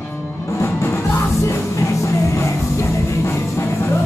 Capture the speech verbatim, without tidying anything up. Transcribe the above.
Nothing.